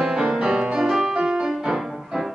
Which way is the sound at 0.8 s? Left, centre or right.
Centre.